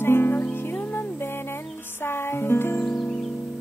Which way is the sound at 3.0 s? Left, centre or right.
Centre.